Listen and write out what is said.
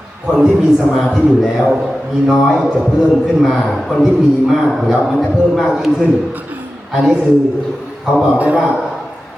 คนที่มีสมาธิอยู่แล้ว มีน้อยจะเพิ่มขึ้นมา คนที่มีมากอยู่แล้ว มันจะเพิ่มมากยิ่งขึ้น อันนี้คือเขาบอกได้ว่า